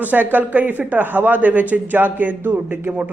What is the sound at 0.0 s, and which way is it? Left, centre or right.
Speech, right.